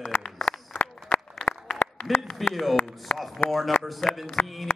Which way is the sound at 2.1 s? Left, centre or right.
Centre.